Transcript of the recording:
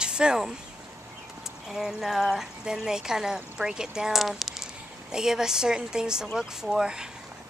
Film, and then they kind of break it down. They give us certain things to look for.